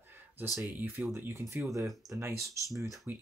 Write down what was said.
As I say, you feel that you can feel the nice smooth wheat.